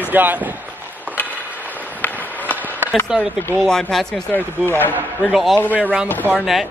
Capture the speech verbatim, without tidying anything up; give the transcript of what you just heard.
He's got. Gonna start at the goal line. Pat's gonna start at the blue line. We're gonna go all the way around the far net.